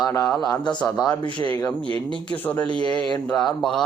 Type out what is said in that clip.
ஆனால் அந்த சதாபிஷேகம் என்னைக்கு சொல்லலையே என்றார் மகா.